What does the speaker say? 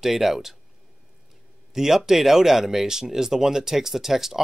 UpdateOut. The UpdateOut animation is the one that takes the text